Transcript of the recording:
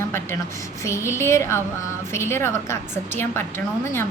പറ്റണം. ഫെയിലിയർ അവർക്ക് അക്സെപ്റ്റ് ചെയ്യാൻ പറ്റണമെന്ന് ഞാൻ.